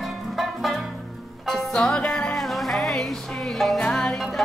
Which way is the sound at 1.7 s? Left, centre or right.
Centre.